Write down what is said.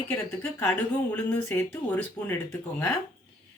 தாளிக்கிறதுக்கு கடுகும் உளுந்தும் சேர்த்து ஒரு ஸ்பூன் எடுத்துக்கோங்க.